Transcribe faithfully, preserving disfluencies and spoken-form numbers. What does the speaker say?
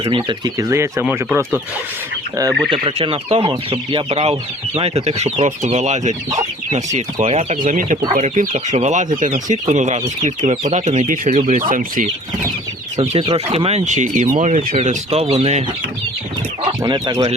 Мені так тільки здається, може просто е, бути причина в тому, щоб я брав, знаєте, тих, що просто вилазять на сітку. А я так замітив по перепілках, що вилазити на сітку, ну зразу з клітки випадати, найбільше люблять самці. Самці трошки менші, і може через то вони, вони так виглядають.